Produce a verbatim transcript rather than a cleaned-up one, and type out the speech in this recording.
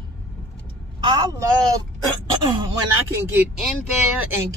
I love when I can get in there and